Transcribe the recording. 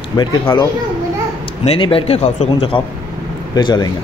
बैठ के खा लो। नहीं नहीं, बैठ के खाओ, सुकून से खाओ, फिर चलेंगे।